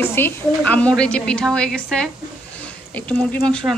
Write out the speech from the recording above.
আম্মুর এই যে পিঠা হয়ে গেছে, একটু মুরগির মাংস।